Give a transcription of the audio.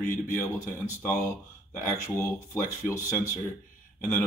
For you to be able to install the actual FlexFuel sensor, and then